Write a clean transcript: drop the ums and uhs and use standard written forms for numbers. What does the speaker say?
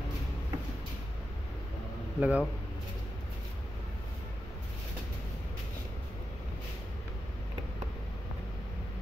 लगाओ।